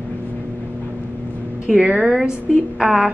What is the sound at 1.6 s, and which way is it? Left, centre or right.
Speech, right.